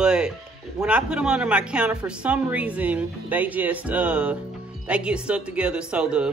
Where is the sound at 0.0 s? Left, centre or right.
Centre.